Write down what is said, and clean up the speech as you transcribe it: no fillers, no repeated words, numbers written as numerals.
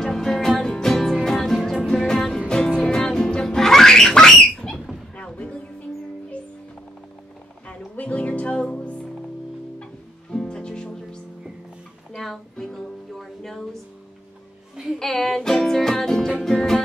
Jump around and dance around and jump around and dance around and jump around. Now wiggle your fingers and wiggle your toes. Touch your shoulders. Now wiggle your nose and dance around and jump around.